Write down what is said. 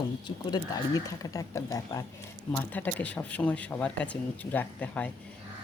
উঁচু করে দাঁড়িয়ে থাকাটা একটা ব্যাপার, মাথাটাকে সবসময় সবার কাছে উঁচু রাখতে হয়।